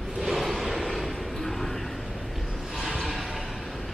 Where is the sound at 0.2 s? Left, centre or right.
Centre.